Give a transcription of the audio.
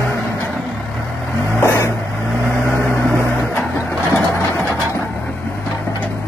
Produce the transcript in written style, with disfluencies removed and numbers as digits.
(no speech)